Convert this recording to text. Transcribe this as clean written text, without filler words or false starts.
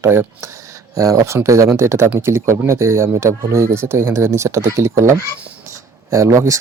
একটা অপশন পেয়ে যাবেন। তো এটাতে আপনি ক্লিক করবেন। তো আমি এটা ভুল হয়ে গেছে, তো এখান থেকে নিচেরটাতে ক্লিক করলাম। লক।